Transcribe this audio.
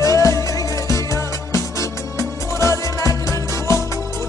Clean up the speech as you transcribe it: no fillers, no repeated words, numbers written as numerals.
وراني معاك.